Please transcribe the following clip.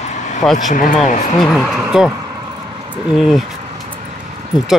Pa ćemo malo snimiti to i to.